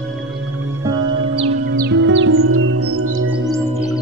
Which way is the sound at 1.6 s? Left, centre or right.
Right.